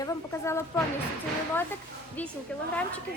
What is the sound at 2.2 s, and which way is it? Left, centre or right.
Speech, centre.